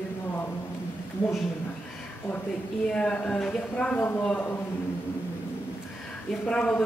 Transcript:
Мужніми. От, і, як правило,